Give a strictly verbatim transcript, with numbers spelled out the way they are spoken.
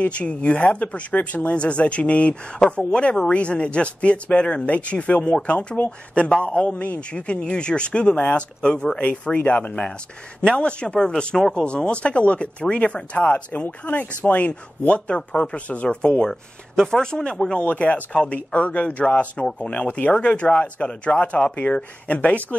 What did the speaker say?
You, you have the prescription lenses that you need, or for whatever reason it just fits better and makes you feel more comfortable, then by all means you can use your scuba mask over a free diving mask. Now let's jump over to snorkels and let's take a look at three different types, and we'll kind of explain what their purposes are for. The first one that we're gonna look at is called the Ergo Dry Snorkel. Now with the Ergo Dry, it's got a dry top here, and basically